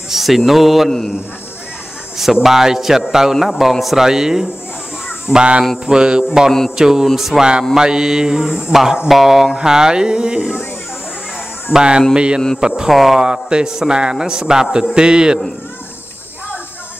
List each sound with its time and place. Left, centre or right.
0.1 s speech: centre
2.4 s a man's voice: centre
11.7 s a man's voice: centre
12.1 s a sound: centre
12.5 s a man's voice: centre
13.2 s a man's voice: centre